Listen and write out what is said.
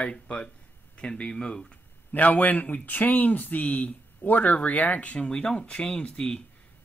But can be moved. Now when we change the order of reaction, we don't change the